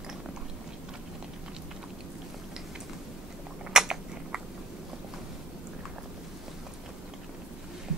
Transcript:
(no speech)